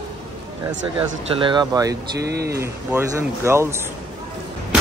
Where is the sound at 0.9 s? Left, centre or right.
Centre.